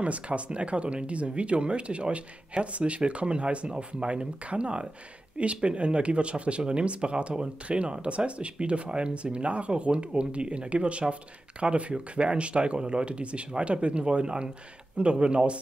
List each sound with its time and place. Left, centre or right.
0.0 s speech: right